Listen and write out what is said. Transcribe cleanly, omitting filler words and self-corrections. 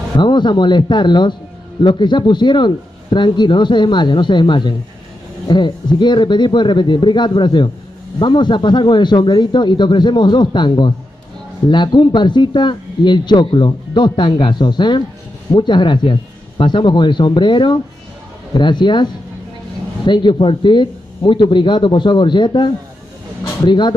Vamos a molestarlos. Los que ya pusieron, tranquilo, no se desmayen, no se desmayen. Si quieren repetir, pueden repetir. Obrigado, Brasil. Vamos a pasar con el sombrerito y te ofrecemos dos tangos. La cumparsita y el choclo. Dos tangazos, ¿eh? Muchas gracias. Pasamos con el sombrero. Gracias. Thank you for it. Muito obrigado por sua gorjeta. Obrigado.